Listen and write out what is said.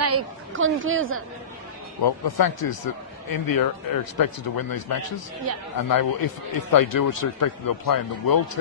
Like conclusion. Well, the fact is that India are expected to win these matches. And they will, if they do, it's expected they'll play in the World.